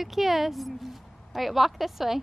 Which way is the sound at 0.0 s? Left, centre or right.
Centre.